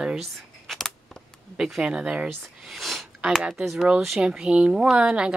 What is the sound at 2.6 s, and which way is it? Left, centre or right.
Speech, centre.